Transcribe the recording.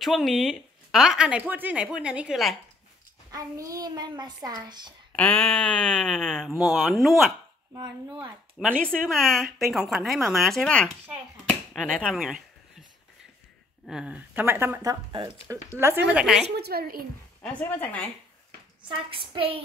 ช่วงนี้อ๋ออันไหนพูดที่ไหนพูดเนี่ยนี่คืออะไร อันนี้มัน massage หมอนวด หมอนวด มาลิซื้อมาเป็นของขวัญให้หมามาใช่ป่ะ ใช่ค่ะ ไหนทำไงทำไมแล้วซื้อมาจากไหน Moet wel in. ซื้อมาจากไหน Zaak Spain.